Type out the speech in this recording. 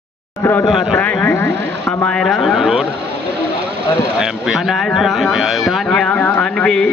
और छात्राएं हैं Amayra, road MP Anaysa, Tania, Anvi.